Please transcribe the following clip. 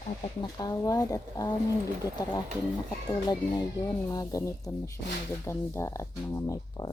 Apat na kawad at aming gigitarahin na katulad ngayon, mga ganito na siyang magaganda at mga may forma.